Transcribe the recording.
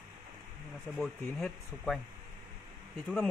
Nó sẽ bôi kín hết xung quanh. Thì chúng ta.